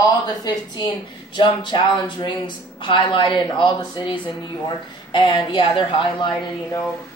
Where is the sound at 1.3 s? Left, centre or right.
Left.